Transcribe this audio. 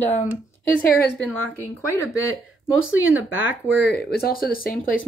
His hair has been locking quite a bit, mostly in the back where it was also the same place.